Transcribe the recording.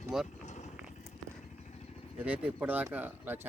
కుమార్. ఏదైతే ఇప్పటిదాకా నా